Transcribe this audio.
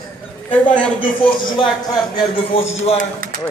Everybody have a good 4th of July. Clap if you had a good 4th of July.